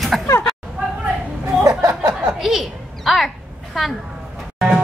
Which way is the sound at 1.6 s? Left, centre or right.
Right.